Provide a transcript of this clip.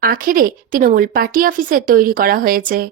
আখেরে তৃণমূল পার্টি অফিসে তৈরি করা হয়েছে।